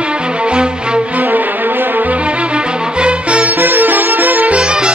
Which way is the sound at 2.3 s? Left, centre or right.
Right.